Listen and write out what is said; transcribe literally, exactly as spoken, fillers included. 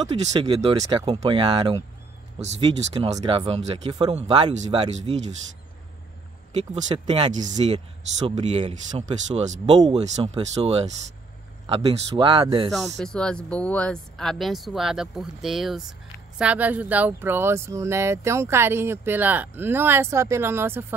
Tanto de seguidores que acompanharam os vídeos que nós gravamos aqui, foram vários e vários vídeos. O que que você tem a dizer sobre eles? São pessoas boas? São pessoas abençoadas? São pessoas boas, abençoadas por Deus, sabe ajudar o próximo, né? Tem um carinho pela, não é só pela nossa família.